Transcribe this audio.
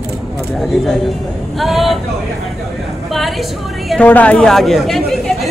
अभी आगे जाएगा। बारिश हो रही है। थोड़ा आइए आगे। Can we